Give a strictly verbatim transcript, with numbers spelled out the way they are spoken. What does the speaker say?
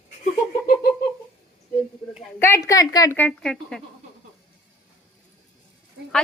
Cut cut cut cut cut cut.